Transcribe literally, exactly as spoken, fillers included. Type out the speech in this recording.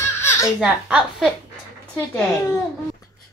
Is our outfit today.